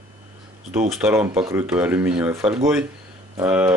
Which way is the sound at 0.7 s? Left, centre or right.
Centre.